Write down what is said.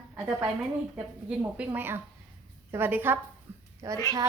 อาจจะไปไหมนี่ จะกินหมูปิ้งไหมอ่ะ สวัสดีครับ สวัสดีครับ